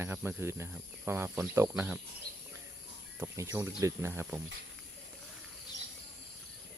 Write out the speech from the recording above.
นะครับ เมื่อคืนนะครับเพราะว่าฝนตกนะครับ ตกในช่วงดึกๆนะครับผม